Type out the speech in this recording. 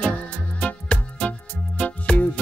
Children.